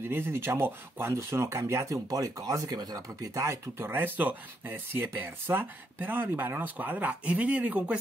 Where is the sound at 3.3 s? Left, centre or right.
Right.